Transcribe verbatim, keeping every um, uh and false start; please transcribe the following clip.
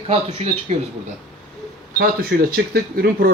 K tuşuyla çıkıyoruz burada. K tuşuyla çıktık. Ürün programı.